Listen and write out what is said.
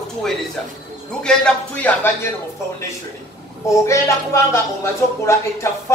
Okutuweereza lugenda kutuyamba nnyo eno mu foundation. Ogenda kubanga omaze okugula ettaffaali.